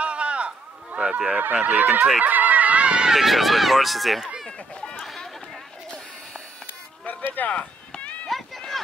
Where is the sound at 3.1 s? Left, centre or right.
Centre.